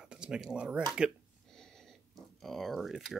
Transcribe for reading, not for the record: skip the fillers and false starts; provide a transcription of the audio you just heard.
That's making a lot of racket. Or if you're